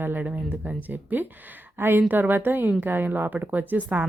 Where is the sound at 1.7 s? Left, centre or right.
Right.